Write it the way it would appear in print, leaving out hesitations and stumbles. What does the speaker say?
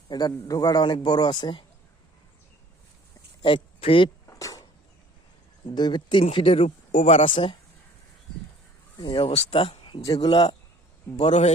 এটা ডোকাটা অনেক বড় আছে, 1 ফিট 2 ফিট 3 ফিটের ওভার আছে। এই অবস্থা, যেগুলা বড় হয়ে।